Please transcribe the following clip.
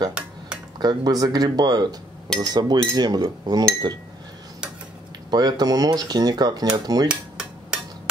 Как бы загребают за собой землю внутрь. Поэтому ножки никак не отмыть.